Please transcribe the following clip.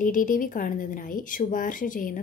DTTV കാണുന്നതിനായി ശുപാർശ ചെയ്യുന്ന.